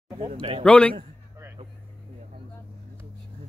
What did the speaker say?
Nee. Rolling.